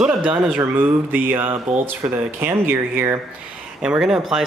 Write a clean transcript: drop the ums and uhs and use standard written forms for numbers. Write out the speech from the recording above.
What I've done is removed the bolts for the cam gear here, and we're going to apply